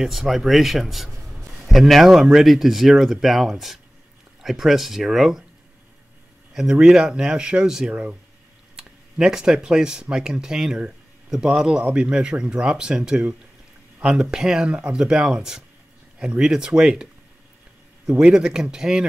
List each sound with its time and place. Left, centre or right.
0.0 s speech: centre
1.2 s a sound: centre
2.3 s speech: centre
6.5 s speech: centre